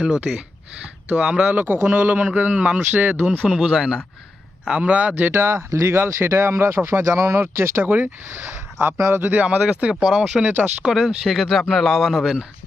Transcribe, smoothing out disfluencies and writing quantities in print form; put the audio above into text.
লতি। তো আমরা হলো কখনো হলো মনে করেন মানুষে ধুনফুন বোঝায় না, আমরা যেটা লিগাল সেটাই আমরা সবসময় জানানোর চেষ্টা করি। আপনারা যদি আমাদের কাছ থেকে পরামর্শ নিয়ে চাষ করেন সেক্ষেত্রে আপনারা লাভবান হবেন।